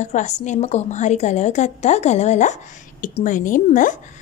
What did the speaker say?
රස්නේම කොහොම හරි ගලව ගත්තා. ගලවලා ඉක්මනින්ම.